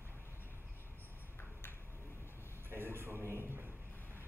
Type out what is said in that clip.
Is it for me?